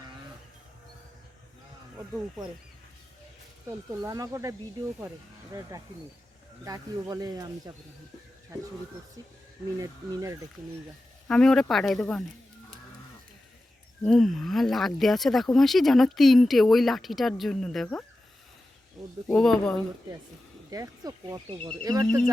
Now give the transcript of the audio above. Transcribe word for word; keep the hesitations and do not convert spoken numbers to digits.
ওর উপরে তোল তোল, আমাকে ওটা ভিডিও করে, ওটা ডাকি নেই, ডাকিও বলে আমি যাবো না, শাড়ি শাড়ি করছি, মিনার মিনার ডেকে নিয়ে যা। আমি ওরা পাঠাই দেবো না। ও মা, লাগ দেওয়া আছে দেখো মাসি, যেন তিনটে ওই লাঠিটার জন্য দেখো। ও বাবা। উঠতে আছে, দেখছো কত বড়। এবার তো।